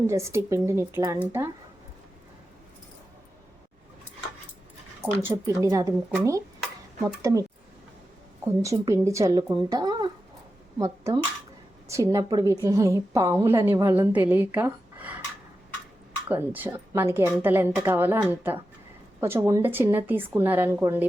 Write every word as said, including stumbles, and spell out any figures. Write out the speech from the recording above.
Just ఈ పిండిని ఇట్లా అంట కొంచెం పిండిని అదుముకుని మొత్తం కొంచెం పిండి చల్లుకుంటా మొత్తం. చిన్నప్పుడు వీటిని పాములు అని వాళ్ళని తెలియక కొంచెం మనకి ఎంత లెంత కావాలో అంత కొంచెం ఉండ చిన్న తీసుకున్నారనుకోండి.